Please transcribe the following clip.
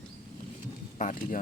ปาดทีเดียว